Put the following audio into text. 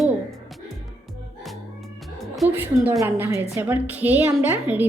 খুব সুন্দর রান্না হয়েছে। আবার খেয়ে আমরা।